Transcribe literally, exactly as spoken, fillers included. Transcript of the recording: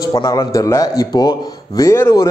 பண்ணாங்களான்னு தெரியல. இப்போ வேறு ஒரு